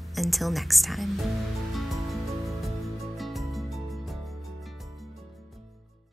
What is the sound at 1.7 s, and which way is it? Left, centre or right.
Music, centre.